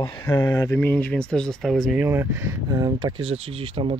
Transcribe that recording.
wymienić, więc też zostały zmienione. Takie rzeczy gdzieś tam od